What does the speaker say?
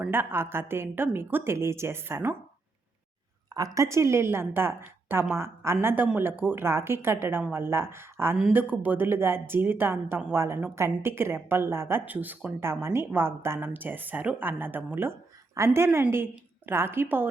ఆ కథ ఏంటో మీకు తెలియజేస్తాను. అక్క చెల్లెళ్ళంతా తమ అన్నదమ్ములకు రాఖీ కట్టడం వల్ల అందుకు బదులుగా జీవితాంతం వాళ్ళను కంటికి రెప్పల్లాగా చూసుకుంటామని వాగ్దానం చేస్తారు అన్నదమ్ములు. అంతేనండి, రాఖీ.